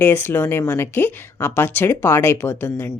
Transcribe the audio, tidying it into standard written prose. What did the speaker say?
డేస్లోనే మనకి ఆ పచ్చడి పాడైపోతుందండి.